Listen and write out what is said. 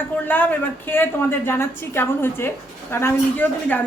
করলাম, এবার খেয়ে তোমাদের জানাচ্ছি কেমন হয়েছে, কারণ আমি নিজেও কিন্তু জানি।